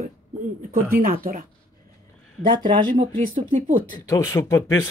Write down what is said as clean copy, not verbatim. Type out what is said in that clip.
koordinatora. Da tražimo pristupni put. To su potpisali.